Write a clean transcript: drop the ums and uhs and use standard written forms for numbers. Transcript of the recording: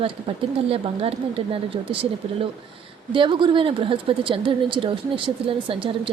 వారికి పట్టిందల్లే బంగారం అంటున్నారు జ్యోతిష్య నిపుణులు. దేవగురువైన బృహస్పతి చంద్రుడి నుంచి రోహిణి నక్షత్రాలను సంచారం.